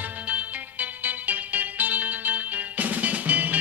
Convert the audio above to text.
(no speech)